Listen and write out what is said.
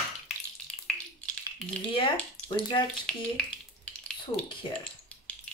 2 łyżeczki cukier.